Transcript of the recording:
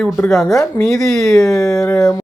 விட்டுருக்காங்க. மீதி.